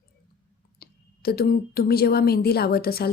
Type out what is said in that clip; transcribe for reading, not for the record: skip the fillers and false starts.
तर तुम्ही जेव्हा मेहंदी लावत असाल.